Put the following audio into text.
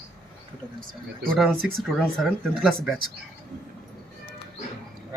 2006, 2007 10th class batch.